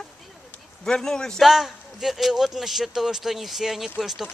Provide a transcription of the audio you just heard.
Вернули все? Да, вот насчет того, что они все, они кое-что.